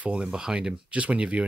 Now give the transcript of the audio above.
Fall in behind him. Just when you're viewing.